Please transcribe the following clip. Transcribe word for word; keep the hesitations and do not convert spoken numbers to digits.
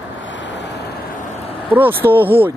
Просто огонь.